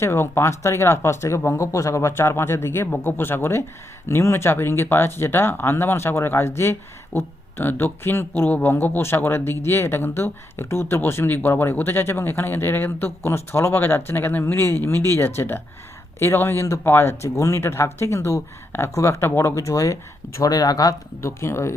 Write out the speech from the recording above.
এবং 5 তারিখের আশপাশ থেকে বঙ্গোপসাগর বা 4-5-এর দিকে বঙ্গোপসাগরে নিম্নচাপের ইঙ্গিত পাওয়া যাচ্ছে, যেটা আন্দামান সাগরের কাছ দিয়ে দক্ষিণ পূর্ব বঙ্গোপসাগরের দিক দিয়ে এটা কিন্তু একটু উত্তর পশ্চিম দিক বরাবর এগোতে যাচ্ছে এবং এখানে কিন্তু এটা কিন্তু কোনো স্থলভাগে যাচ্ছে না, এখানে মিলিয়ে মিলিয়ে যাচ্ছে। এটা এইরকমই কিন্তু পাওয়া যাচ্ছে। ঘূর্ণিটা থাকছে কিন্তু খুব একটা বড় কিছু হয়ে ঝড়ের আঘাত দক্ষিণ।